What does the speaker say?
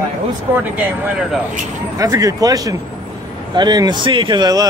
Who scored the game winner, though? That's a good question. I didn't see it because I left.